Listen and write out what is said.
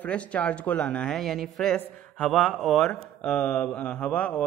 Fresh charge को लाना है, यानी फ्रेश हवा और।